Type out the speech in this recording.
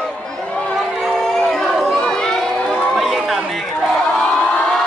ไม่เรียกตามแม่ไง